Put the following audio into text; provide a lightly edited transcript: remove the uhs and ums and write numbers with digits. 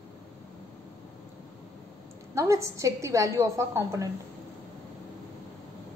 Now let's check the value of our component.